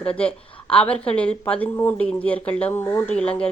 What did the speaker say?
அவர்களில் 13 இந்தியர்களும் 3 இலங்கையர்களும்.